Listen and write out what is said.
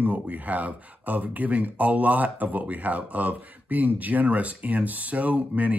What we have, of giving a lot of what we have, of being generous in so many